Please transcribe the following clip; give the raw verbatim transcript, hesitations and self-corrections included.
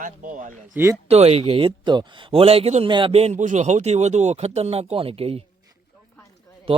ઈ જ તો, ઈ કે ઈ જ તો. ઓલાએ કીધું ને, મેં આ બેન પૂછ્યું સૌથી વધુ ખતરનાક કોણ, કે ઈ. તો.